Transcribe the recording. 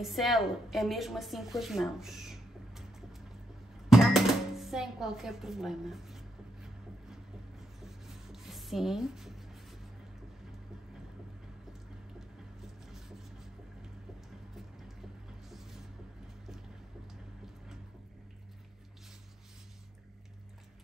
Pincel é mesmo assim com as mãos, tá? Sem qualquer problema. Assim.